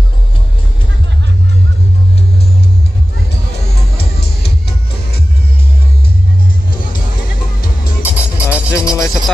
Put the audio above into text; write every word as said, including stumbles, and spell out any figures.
A R C mulai start.